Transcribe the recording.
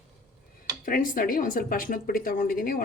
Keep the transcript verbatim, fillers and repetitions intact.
Friends ನೋಡಿ, ಒಂದು ಸ್ವಲ್ಪ ಅರ್ಶಿನದ ಪುಡಿ ತೊಗೊಂಡಿದ್ದೀನಿ.